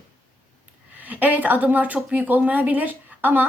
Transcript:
Evet, adımlar çok büyük olmayabilir ama